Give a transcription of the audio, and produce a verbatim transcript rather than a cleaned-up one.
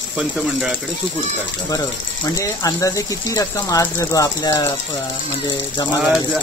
पंचमंडळाकडे सुपूर्द करतात. बरोबर. म्हणजे अंदाजे किती रक्कम आज आपल्या म्हणजे जमा झाली? आज.